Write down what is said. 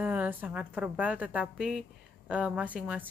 Sangat verbal, tetapi masing-masing.